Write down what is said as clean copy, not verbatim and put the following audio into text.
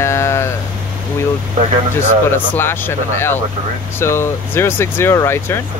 We'll just put a slash and an L. So 060 right turn.